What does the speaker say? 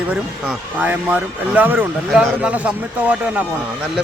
ഇവരും നായന്മാരും എല്ലാവരും ഉണ്ട്. എല്ലാവരും നല്ല സംയുക്തമായിട്ട് തന്നെ പോകുന്നത്. നല്ല.